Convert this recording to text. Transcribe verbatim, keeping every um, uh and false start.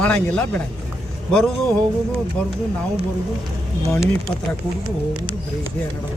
ಮಾಡಂಗಿಲ್ಲ, ಬಿಡಂಗಿಲ್ಲ. ಬರೋದು ಹೋಗೋದು, ಬರೋದು, ನಾವು ಬರೋದು, ಮನವಿ ಪತ್ರ ಕೊಡೋದು, ಹೋಗೋದು, ಬರೀ ಇದೇ ನಡೆದು.